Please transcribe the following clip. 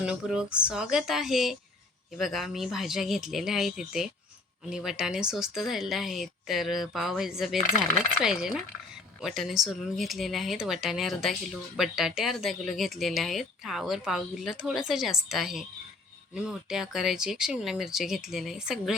मनपूर्वक स्वागत आहे. हे बघा, मी भाज्या घेतलेल्या आहेत इथे आणि वाटाणे स्वस्त झालेले आहेत, तर पावभाजीचा बेत झालाच पाहिजे ना. वाटाणे सोलून घेतलेले आहेत. वाटाणे अर्धा किलो, बटाटे अर्धा किलो घेतलेले आहेत. फ्लावर पाव किलो थोडंसं जास्त आहे आणि मोठ्या आकाराची एक शिमला मिरची घेतलेली आहे. सगळे.